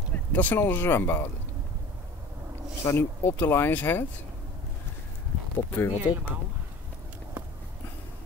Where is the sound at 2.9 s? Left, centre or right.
Left.